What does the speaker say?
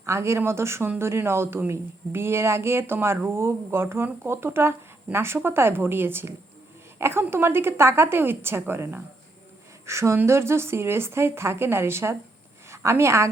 আগের মতো সুন্দরী নও তুমি। বিয়ের আগে তোমার রূপ গঠন কতটা নাশকতায় ভরিয়েছিল। এখন তোমার দিকে তাকাতেও ইচ্ছা করে না। সৌন্দর্য চিরস্থায়ী থাকে না রিশাদ। আমি।